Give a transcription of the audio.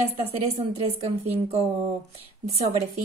Esta serie es un 3,5 sobre 5.